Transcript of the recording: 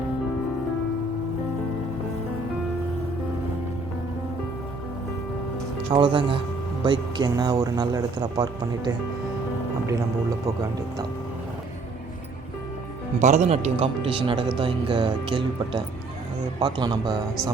அவ்வளோதாங்க. பைக் எங்கன்னா ஒரு நல்ல இடத்துல பார்க் பண்ணிவிட்டு அப்படியே நம்ம உள்ளே போக வேண்டியது தான். பரதநாட்டியம் காம்படிஷன் நடக்குதா இங்கே கேள்விப்பட்டேன். அது பார்க்கலாம் நம்ம.